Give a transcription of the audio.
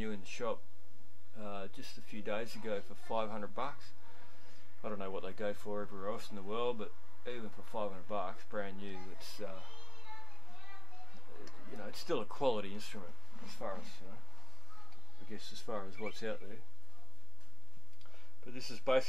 New in the shop just a few days ago for 500 bucks. I don't know what they go for everywhere else in the world, but even for 500 bucks, brand new, it's you know, it's still a quality instrument as far as, you know, I guess as far as what's out there. But this is basically